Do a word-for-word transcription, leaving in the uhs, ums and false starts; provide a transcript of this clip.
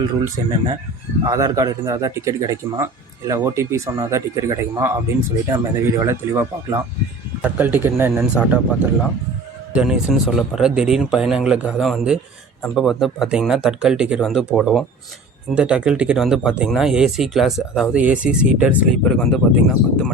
Rules என்னென்ன, Aadhaar card இருந்தால் தான் டிக்கெட் கிடைக்குமா, இல்லை ஓடிபி சொன்னால் தான் டிக்கெட் கிடைக்குமா அப்படின்னு சொல்லிட்டு நம்ம இந்த வீடியோவில் தெளிவாக பார்க்கலாம். தட்கல் டிக்கெட்னா என்னென்னு ஷார்ட்டாக பார்த்துடலாம். ஜர்னிஸ்ன்னு சொல்லப்படுற திடீர்னு பயணங்களுக்காக வந்து நம்ம வந்து பார்த்திங்கன்னா தட்கல் டிக்கெட் வந்து போடுவோம். இந்த தட்கல் டிக்கெட் வந்து பார்த்திங்கன்னா ஏசி கிளாஸ், அதாவது ஏசி சீட்டர் ஸ்லீப்பருக்கு வந்து பார்த்திங்கன்னா பத்து மணி.